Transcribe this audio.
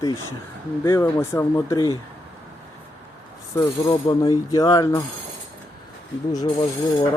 Тисячі. Дивимося внутрі. Все зроблено ідеально. Дуже важливо.